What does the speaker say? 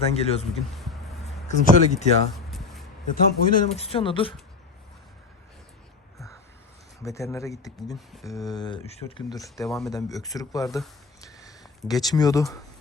Geliyoruz bugün. Kızım şöyle git ya. Ya tamam, oyun oynamak istiyorsun da dur. Veterinere gittik bugün. 3-4 gündür devam eden bir öksürük vardı. Geçmiyordu.